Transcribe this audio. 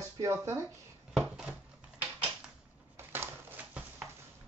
SP Authentic.